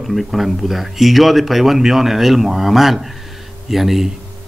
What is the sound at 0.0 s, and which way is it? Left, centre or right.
Speech, centre.